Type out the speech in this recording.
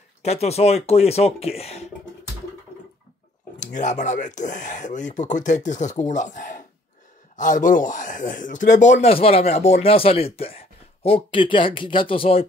Katosoiko ishockey. Grabbarna vet du. Jag gick på tekniska skolan. Arbrå. Då skulle Bollnäs vara med, Bollnäsa lite. Hockey, Katosoiko.